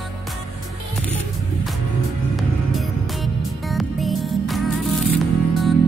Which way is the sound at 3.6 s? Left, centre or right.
Centre.